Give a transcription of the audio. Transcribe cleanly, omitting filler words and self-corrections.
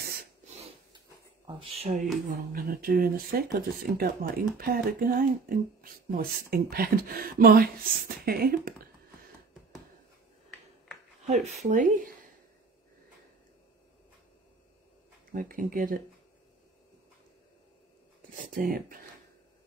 I'll show you what I'm going to do in a sec. I'll just ink up my ink pad again. My ink pad, my stamp. Hopefully I can get it to stamp.